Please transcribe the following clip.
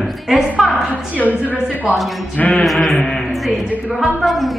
에스파랑 같이 연습을 했을 거 아니에요, 이 친구. 근데 이제 그걸 한다는 게.